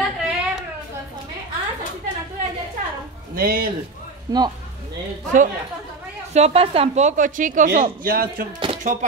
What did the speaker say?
A traer consomé. Ah, salsita natural ya echaron. Nel. No. Nel, Sopas tampoco, chicos. Bien, ya chopa.